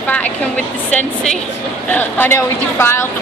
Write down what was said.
Vatican with the Sensi. I know we defiled the